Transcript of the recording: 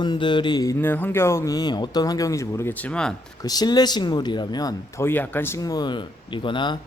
분들이 있는 환경이 어떤 환경인지 모르겠지만 그 실내 식물이라면 더위 약한 식물이거나.